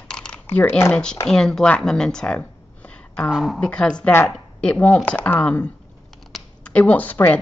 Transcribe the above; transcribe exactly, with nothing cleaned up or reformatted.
your image in Black Memento, um, because that it won't um, it won't spread.